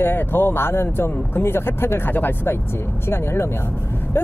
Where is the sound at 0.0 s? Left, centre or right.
Left.